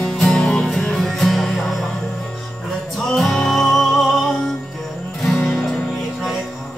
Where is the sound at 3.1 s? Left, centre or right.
Centre.